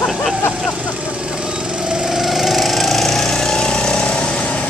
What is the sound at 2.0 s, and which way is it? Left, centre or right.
Lawn mower, centre.